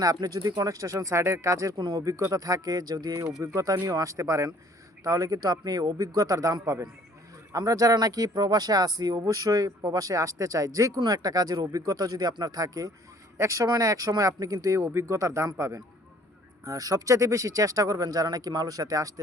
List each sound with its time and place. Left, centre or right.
0.0 s speech: right
8.3 s a man's voice: right